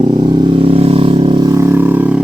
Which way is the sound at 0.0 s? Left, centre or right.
Right.